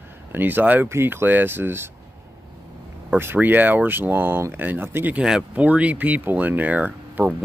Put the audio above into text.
And these IOP classes are 3 hours long, and I think you can have 40 people in there for